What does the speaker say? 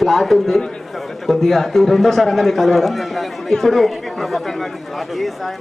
Plot ఉంది కొద్దిగా, ఈ రెండోసారి అన్న మీకు కలవడం. ఇప్పుడు.